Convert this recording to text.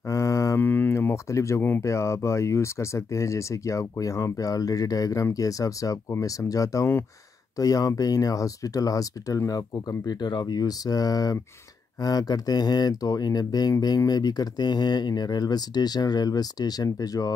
मुख्तलिफ़ जगहों पे आप यूज़ कर सकते हैं। जैसे कि आपको यहाँ पे ऑलरेडी डायग्राम के हिसाब से आपको मैं समझाता हूँ। तो यहाँ पे in hospital, hospital में आपको कंप्यूटर आप यूज़ करते हैं। तो in bank, bank में भी करते हैं। In railway station, railway station पे जो।